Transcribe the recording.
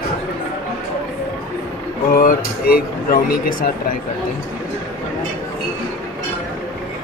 और एक ब्राउनी के साथ ट्राई करते हैं।